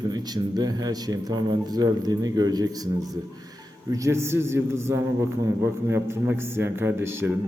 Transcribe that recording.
Gün içinde her şeyin tamamen düzeldiğini göreceksinizdir. Ücretsiz yıldızname bakımı yaptırmak isteyen kardeşlerim.